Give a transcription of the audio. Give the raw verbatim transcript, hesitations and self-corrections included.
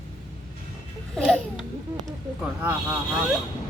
কর, হা হা হা কর।